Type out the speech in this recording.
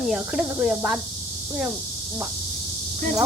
그래서 그냥 막. 그냥.